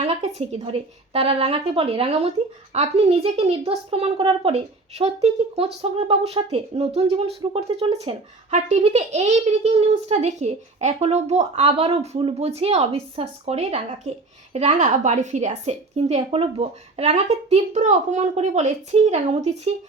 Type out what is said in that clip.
রাঙাকে ছেঁকে ধরে। তারা রাঙাকে বলে, রাঙামতি, আপনি নিজেকে নির্দোষ প্রমাণ করার পরে সত্যি কি কোচ বাবুর সাথে নতুন জীবন শুরু করতে চলেছেন? আর টিভিতে এই ব্রেকিং নিউজটা দেখে একলব্য আবারও ভুল বোঝে, অবিশ্বাস করে রাঙাকে। রাঙা বাড়ি ফিরে আসে, কিন্তু একলব্য রাঙাকে তীব্র অপমান করে বলে, ছি রাঙামতি ছি।